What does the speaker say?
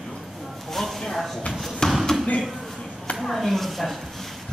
ね、そんなに難しい。